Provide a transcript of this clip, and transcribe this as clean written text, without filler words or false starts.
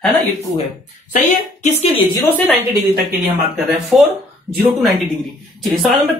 है ना, ये ट्रू है, सही है। किसके लिए? 0 से 90 डिग्री तक के लिए हम बात कर रहे हैं, 4 0 to 90 degree. चलिए सवाल नंबर